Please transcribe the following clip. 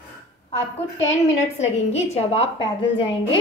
आपको 10 मिनट्स लगेंगी जब आप पैदल जाएंगे।